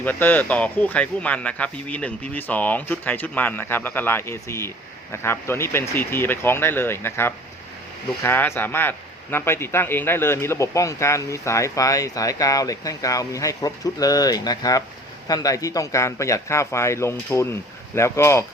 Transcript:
เวอร์เตอร์ต่อคู่ใครคู่มันนะครับ PV 1 PV 2ชุดใครชุดมันนะครับ แล้วก็ลาย AC นะครับ ตัวนี้เป็น CT ไปคล้องได้เลยนะครับ ลูกค้าสามารถนำไปติดตั้งเองได้เลย มีระบบป้องกัน มีสายไฟ สายกาว เหล็กแท่งกาว มีให้ครบชุดเลยนะครับ ท่านใดที่ต้องการประหยัดค่าไฟลงทุน แล้วก็